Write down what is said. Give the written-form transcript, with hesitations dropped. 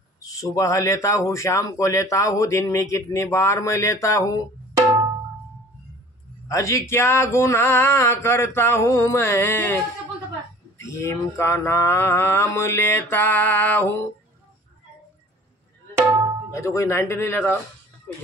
सुबह लेता हूँ, शाम को लेता हूँ, दिन में कितनी बार मैं लेता हूँ। अजी क्या गुनाह करता हूँ मैं, भीम का नाम लेता हूँ। मैं तो कोई 90 नहीं लेता।